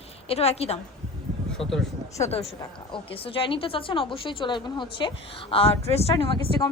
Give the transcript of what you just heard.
এটাও একই দাম, 1700। 1700 টাকা। ওকে, সো যাই নিতে চাচ্ছেন অবশ্যই চলে আসবেন হচ্ছে ড্রেসটা নিউ মার্কেট।